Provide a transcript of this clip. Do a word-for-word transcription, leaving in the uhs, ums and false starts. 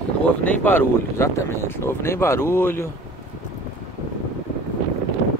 Não houve nem barulho, exatamente. Não houve nem barulho.